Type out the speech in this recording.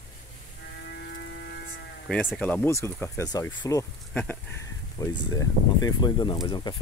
Conhece aquela música do cafezal em flor? Pois é, não tem flor ainda não, mas é um café.